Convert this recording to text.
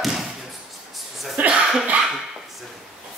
Нет, сзади. Сзади.